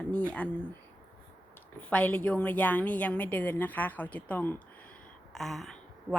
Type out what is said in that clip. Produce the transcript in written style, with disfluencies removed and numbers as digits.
นี่อัน ไฟระยงระยางนี่ยังไม่เดินนะคะ เขาจะต้อง